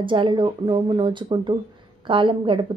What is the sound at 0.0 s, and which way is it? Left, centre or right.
Speech, right.